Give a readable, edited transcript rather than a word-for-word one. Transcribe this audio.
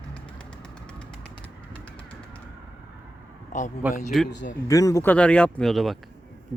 Bak Abi bence uzar. Dün bu kadar yapmıyordu bak.